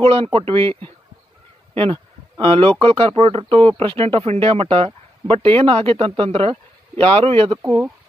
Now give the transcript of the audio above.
ಕೊಟ್ವಿ ಏನು local corporator to President of India ಮಟ್ಟ. ಬಟ್ ಏನಾಗೈತೆ ಅಂತಂದ್ರೆ ಯಾರೂ ಎದಕ್ಕೂ.